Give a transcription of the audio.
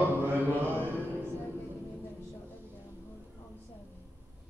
My life. Sergey, give me a better shot. There we go. I'm Sergey.